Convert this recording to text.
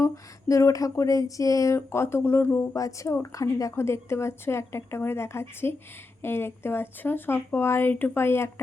দুর্গা ঠাকুরের যে কতগুলো রূপ আছে ওখানে দেখো, দেখতে পাচ্ছ, একটা একটা করে দেখাচ্ছি। এই দেখতে পাচ্ছ সব পাই টু পাই একটা।